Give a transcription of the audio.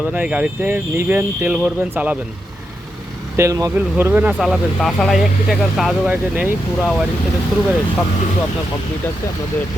না এই গাড়িতে। নিবেন, তেল ভরবেন, চালাবেন, তেল মবিল ভরবেন না চালাবেন। তাছাড়া একটি টাকার কাজও গাড়িতে নেই। পুরো ওয়ারিং থেকে শুরু করে সব কিছু আপনার কমপ্লিট আছে। আপনাদের একটু।